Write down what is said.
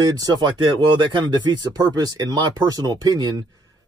Stuff like that. Well, that kind of defeats the purpose, in my personal opinion.